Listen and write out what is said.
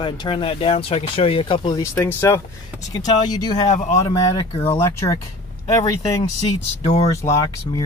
Go ahead and turn that down so I can show you a couple of these things. So as you can tell, you do have automatic or electric everything, seats, doors, locks, mirrors.